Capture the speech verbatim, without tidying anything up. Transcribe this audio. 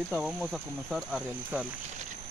Ahorita vamos a comenzar a realizarlo.